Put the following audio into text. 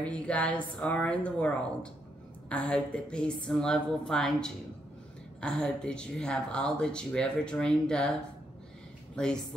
You guys are in the world, I hope that peace and love will find you. I hope that you have all that you ever dreamed of. Please.